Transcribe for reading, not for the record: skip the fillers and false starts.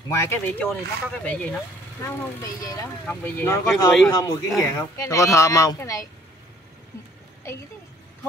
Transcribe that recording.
Ngoài cái vị chua thì nó có cái vị gì nữa? Không, không vị gì đâu. Không vị gì. Nó có thơm mùi kiến vàng không? Nó có thơm không? Cái này.